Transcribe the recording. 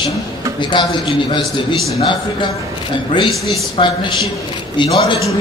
The Catholic University of Eastern Africa embraced this partnership in order to